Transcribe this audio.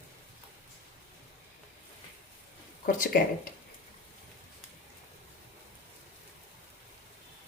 കുറച്ച് ക്യാരറ്റ്.